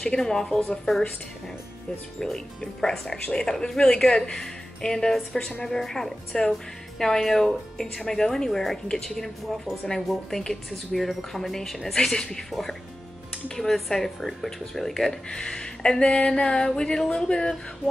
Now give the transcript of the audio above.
Chicken and waffles the first, and I was really impressed actually. I thought it was really good, and it's the first time I've ever had it. So now I know anytime I go anywhere I can get chicken and waffles and I won't think it's as weird of a combination as I did before. It came with a side of fruit, which was really good. And then we did a little bit of